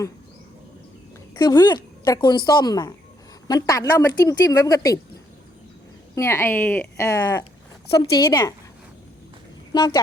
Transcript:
คือพืชตระกูลส้มอ่ะ มันตัดแล้วมาจิ้มจิ้มไว้มันก็ติด เนี่ยไอ ส้มจี๊ดเนี่ย นอกจาก